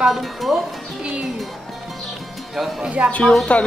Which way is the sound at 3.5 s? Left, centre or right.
Left.